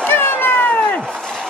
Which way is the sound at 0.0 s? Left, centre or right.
Left.